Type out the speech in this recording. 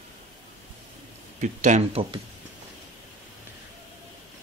Più tempo.